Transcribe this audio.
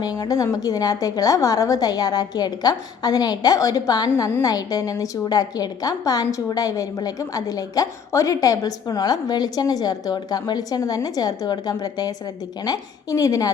കൊണ്ട് നമുക്ക് ഇതിനകത്തേക്കുള്ള വറവ് തയ്യാറാക്കിയെടുക്കാം. അതിനായിട്ട് ഒരു പാൻ നന്നായിട്ട് തന്നെ ഒന്ന് ചൂടാക്കിയെടുക്കാം. പാൻ ചൂടായി വരുമ്പോഴേക്കും അതിലേക്ക് 1 ടേബിൾ സ്പൂണോളം വെളിച്ചെണ്ണ ചേർത്ത് കൊടുക്കാം. വെളിച്ചെണ്ണ തന്നെ ചേർത്ത് കൊടുക്കാൻ പ്രത്യേകം ശ്രദ്ധിക്കണേ. ഇനി ഇതിനകത്ത്